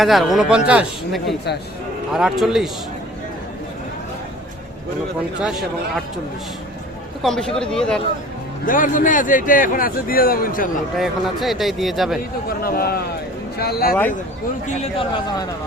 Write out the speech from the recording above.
হাজার 49 নাকি? আর 48, 49 এবং 48। তো কম বেশি করে দিয়ে দেন। দেওয়ার জন্য আছে, এটা এখন আছে, দিয়ে যাবো ইনশাল্লাহ। এটাই এখন আছে, এটাই দিয়ে যাবেন। ইনশাল্লাহ। ভাই। গরু কিনলে তো আর বেচা হয় না।